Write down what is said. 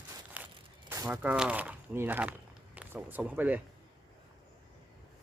แล้วก็นี่นะครับ ส่งเข้าไปเลย